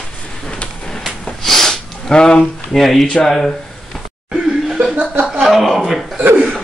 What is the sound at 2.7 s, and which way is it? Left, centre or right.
Speech, centre.